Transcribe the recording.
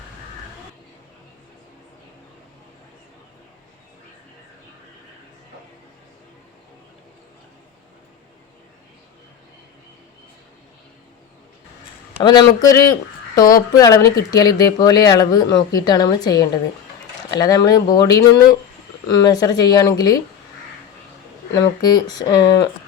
അപ്പോൾ നമുക്കൊരു ടോപ്പ് അളവിന് കിട്ടിയാൽ ഇതേപോലെ അളവ് നോക്കിയിട്ടാണ് നമ്മൾ ചെയ്യേണ്ടത്. അല്ലാതെ നമ്മൾ ബോഡിയിൽ നിന്ന് മെഷർ ചെയ്യുകയാണെങ്കിൽ നമുക്ക്.